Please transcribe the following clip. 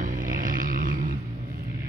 (no speech)